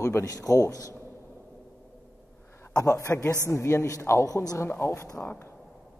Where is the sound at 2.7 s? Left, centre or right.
Left.